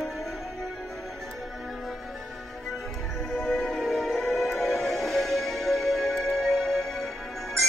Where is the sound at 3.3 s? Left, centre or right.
Centre.